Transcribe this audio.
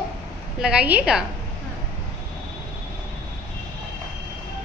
लगाइएगा।